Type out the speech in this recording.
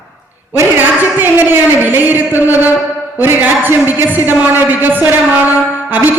ഒരു രാജ്യത്തെ എങ്ങനെയാണ് വിലയിരുത്തുന്നത്? ഒരു രാജ്യം വികസിതമാണ്, വികസ്വരമാണ്,.